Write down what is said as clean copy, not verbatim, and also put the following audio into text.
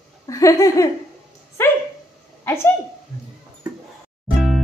सही? अच्छी।